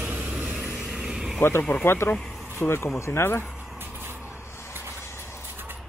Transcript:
4x4, sube como si nada.